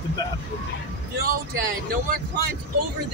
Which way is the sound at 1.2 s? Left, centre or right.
Right.